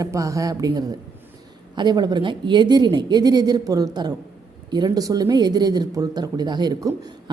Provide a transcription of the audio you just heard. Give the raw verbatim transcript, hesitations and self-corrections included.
சிறப்பாக அப்படிங்கிறது. அதே போல் பாருங்கள், எதிரிணை, எதிரெதிர் பொருள் தரும். இரண்டு சொல்லுமே எதிரெதிர் பொருள் தரக்கூடியதாக இருக்கும்.